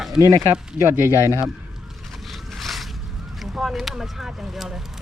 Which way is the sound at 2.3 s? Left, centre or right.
Centre.